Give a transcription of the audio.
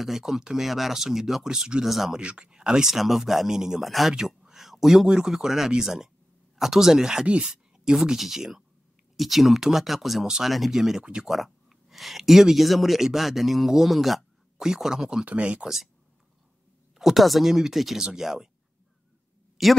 Ko Mutume yaba yarasomye dua kuri sujuda azamura ijwi, abayisilamu bavuga amini inyuma, ntabyo. Uyu nguyu uri kubikora nabizane, atuzanire hadith ivuga iki kintu. Ikintu Mutume atakoze mu swala ntibyemere kugikora. Iyo bigeze muri ibada ni ngombwa kuyikora nk'uko Mutume yayikoze, utazanyemo ibitekerezo byawe. Iyo.